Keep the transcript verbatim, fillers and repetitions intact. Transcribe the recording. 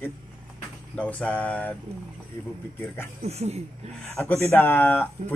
Nggak usah Ibu pikirkan. Aku tidak.